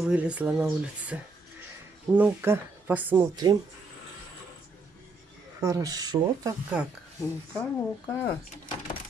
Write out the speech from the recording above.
Вылезла на улице. Ну-ка, посмотрим. Хорошо так как. Ну-ка, ну-ка.